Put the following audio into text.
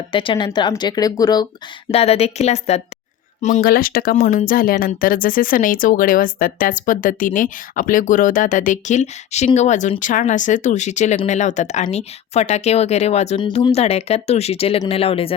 त्याच्यानंतर आमच्या इकडे गुरव दादा देखील असतात. मंगलाष्टका म्हणून झाल्यानंतर जसे सनई चौघडे वाजतात त्याच पद्धतीने आपले गुरवदादा देखील शिंग वाजून छान असे तुळशीचे लग्न लावतात आणि फटाके वगैरे वाजून धूमधडाक्यात तुळशीचे लग्न लावले जातात.